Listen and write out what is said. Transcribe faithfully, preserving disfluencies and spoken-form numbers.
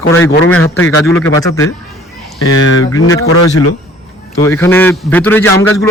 করা এই গরমের হাত থেকে গাছগুলোকে বাঁচাতে গ্রিন নেট করা হয়েছিল। তো এখানে ভেতরে যে আম গাছগুলো।